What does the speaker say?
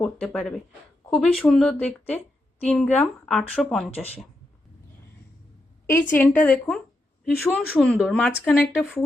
পরতে পারবে। খুবই সুন্দর দেখতে, 3 গ্রাম 850-এ। এই চেনটা দেখুন, ভীষণ সুন্দর, মাঝখানে একটা ফুল।